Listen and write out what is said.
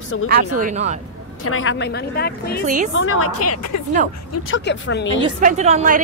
Absolutely not. Can I have my money back, please? Please? Oh, no, I can't, because No. you took it from me. And you spent it on lighting.